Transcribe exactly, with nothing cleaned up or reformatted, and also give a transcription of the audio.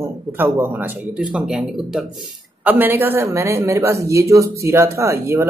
उठा हुआ होना चाहिए, तो इसको हम कहेंगे उत्तल। अब मैंने कहा सर मैंने मेरे पास ये जो सिरा था ये वाला।